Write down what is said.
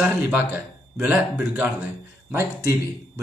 Charlie Baker, Violet Beauregarde, Mike Teavee.